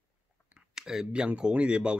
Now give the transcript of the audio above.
bianconi, dei